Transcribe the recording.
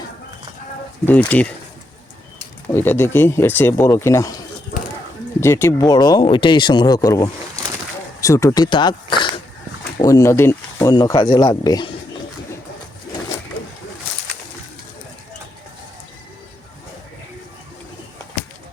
দুইটি, ওইটা দেখি এর চেয়ে বড় কিনা। যেটি বড় ওইটাই সংগ্রহ করব, ছোটোটি থাক, অন্যদিন অন্য কাজে লাগবে।